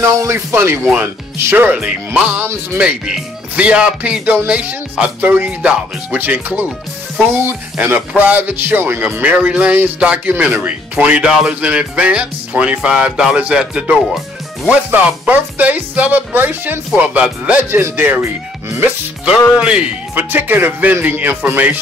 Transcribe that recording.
Only funny one, Shirley Moms Maybe. VIP donations are $30, which include food and a private showing of Mary Lane's documentary. $20 in advance, $25 at the door. With a birthday celebration for the legendary Mr. Lee. For ticket or vending information,